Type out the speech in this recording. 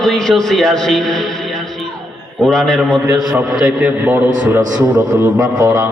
286। কোরআনের মধ্যে সবচাইতে বড় সূরা সূরাতুল বাকারা।